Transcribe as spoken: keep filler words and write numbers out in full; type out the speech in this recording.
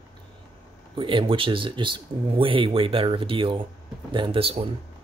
and which is just way, way better of a deal than this one.